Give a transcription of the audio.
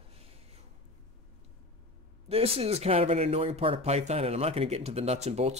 This is kind of an annoying part of Python, and I'm not going to get into the nuts and bolts.